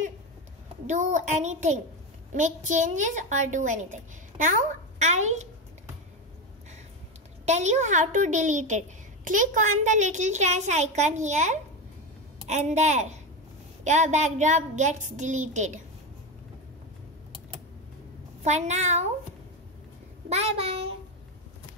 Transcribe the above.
Do anything, make changes or do anything. Now I'll tell you how to delete it. Click on the little trash icon here and there your backdrop gets deleted. For now, bye bye.